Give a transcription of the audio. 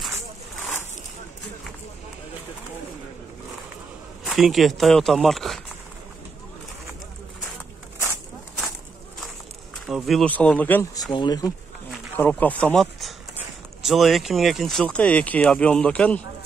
Кийинки Toyota Mark. Велюр салон экен. Ассаламу алейкум. Коробка автомат. Жылы 2002 жылкы, эки объемдо экен.